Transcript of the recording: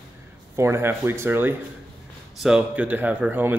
4.5 weeks early. So good to have her home.